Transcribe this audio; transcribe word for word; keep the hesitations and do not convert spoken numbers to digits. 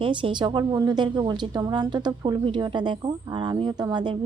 সেই সকল বন্ধুদেরকে বলছি, তোমরা অন্তত ফুল ভিডিওটা দেখো, আর আমিও তোমাদের।